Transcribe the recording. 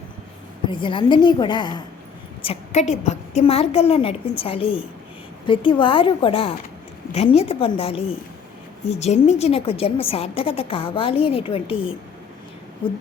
ప్రజలందరినీ కూడా చక్కటి భక్తి మార్గంలో నడిపించాలి. ప్రతి వారు కూడా ధన్యత పొందాలి. ఈ జన్మించిన జన్మ సార్థకత కావాలి అనేటువంటి.